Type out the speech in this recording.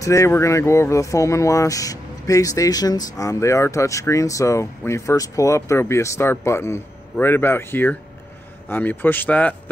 Today we're going to go over the Foam and Wash pay stations. They are touchscreen, so when you first pull up there will be a start button right about here. You push that.